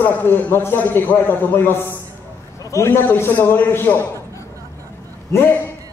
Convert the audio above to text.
らく待ちわびてこられたと思います。みんなと一緒に踊れる日をね。